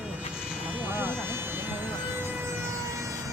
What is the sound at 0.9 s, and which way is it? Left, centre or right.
Vehicle, right.